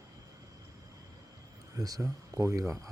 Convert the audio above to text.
그래서 고기가.